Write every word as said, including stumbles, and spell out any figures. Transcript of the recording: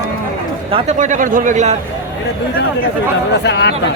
দাঁতে কয়টা করে ধরবে এগুলা? এটা দুই দাঁত, এটা দুই দাঁত, ওটা আছে আট দাঁত।